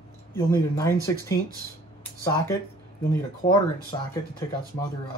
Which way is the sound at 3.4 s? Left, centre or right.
Centre.